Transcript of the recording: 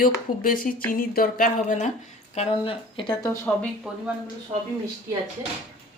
খুব বেশি চিনির দরকার হবে না, কারণ এটা তো সবই পরিমাণগুলো সবই মিষ্টি আছে।